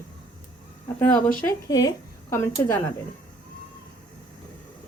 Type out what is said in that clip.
আপনারা অবশ্যই খেয়ে কমেন্টসে জানাবেন।